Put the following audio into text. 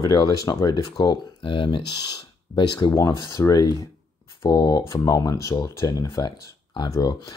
Video this, not very difficult. It's basically one of three for moments or turning effects, either or.